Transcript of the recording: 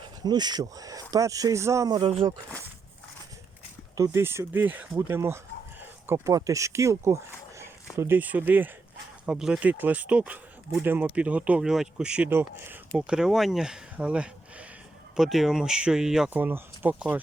Ну що, перший заморозок. Туди-сюди будемо копати шкілку, туди-сюди облетить листок, будемо підготовлювати кущі до укривання, але подивимося, що і як воно покаже.